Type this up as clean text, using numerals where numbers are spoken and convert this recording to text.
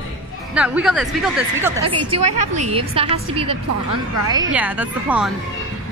No, we got this, we got this, we got this. Okay, do I have leaves? That has to be the plant, right? Yeah, that's the plant.